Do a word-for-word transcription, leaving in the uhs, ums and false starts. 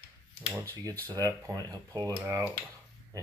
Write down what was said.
And once he gets to that point, he'll pull it out.